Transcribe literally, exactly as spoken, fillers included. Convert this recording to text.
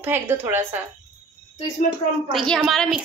फेंक दो थोड़ा सा। तो इसमें कम तो ये हमारा मिक्स।